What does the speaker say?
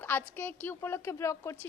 আজকে কি উপলক্ষে ব্লগ করছি?